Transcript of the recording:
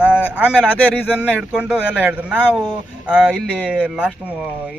ಆಮೇಲೆ ಅದೇ ರೀಸನ್ನ ಹಿಡ್ಕೊಂಡು ಎಲ್ಲ ಹೇಳಿದ್ರು. ನಾವು ಇಲ್ಲಿ ಲಾಸ್ಟ್.